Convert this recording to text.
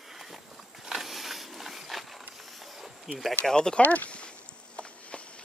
You can back out of the car.